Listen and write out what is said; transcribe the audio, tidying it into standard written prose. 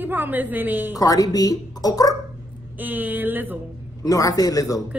Palmer's in it. Cardi B. And Lizzo. No, I said Lizzo.